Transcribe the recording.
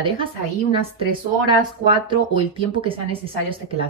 Dejas ahí unas 3 horas, 4 o el tiempo que sea necesario hasta que la